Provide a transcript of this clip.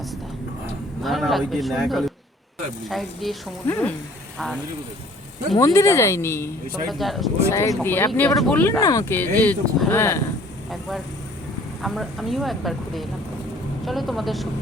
রাস্তা ভালো লাগবে, সুন্দর। সাইড দিয়ে সমুদ্র আর মন্দিরে যাইনি, সাইড দিয়ে। আপনি এবার বললেন না আমাকে যে হ্যাঁ একবার আমিও একবার ঘুরে এলাম। চলো তোমাদের।